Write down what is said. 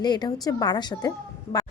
এটা হচ্ছে বারাসাতে।